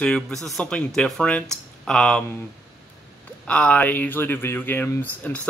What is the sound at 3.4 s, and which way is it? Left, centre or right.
Speech, centre.